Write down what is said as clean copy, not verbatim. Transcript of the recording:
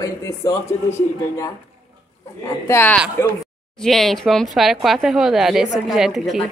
Ele ter sorte, eu deixei ele ganhar. Tá. Gente, vamos para a quarta rodada. Esse objeto aqui.